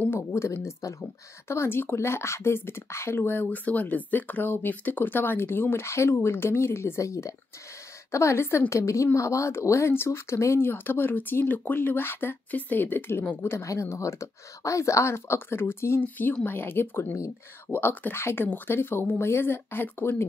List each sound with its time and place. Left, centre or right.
0.1 s a woman's voice: left